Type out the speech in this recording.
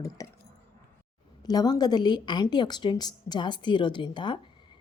ಲವಂಗದಲ್ಲಿ ಆ್ಯಂಟಿ accidents ಜಾಸ್ತಿ ಇರೋದ್ರಿಂದ.